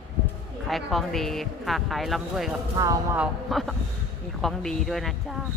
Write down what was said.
ขายของดีค้าขายร่ำรวยก็มาเอามาเอา มีของดีด้วยนะจ๊ะ